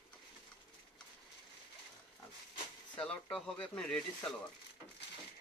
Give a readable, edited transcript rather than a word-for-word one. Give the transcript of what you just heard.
আর সালোয়ারটা হবে আপনার রেডি সালোয়ার।